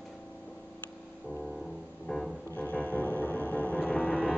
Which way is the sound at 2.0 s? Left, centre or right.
Centre.